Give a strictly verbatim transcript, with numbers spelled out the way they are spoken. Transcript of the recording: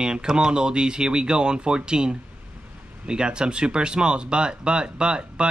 Man, come on, oldies. Here we go on fourteen. We got some super smalls, but, but, but, but.